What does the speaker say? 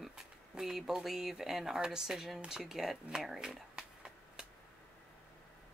We believe in our decision to get married.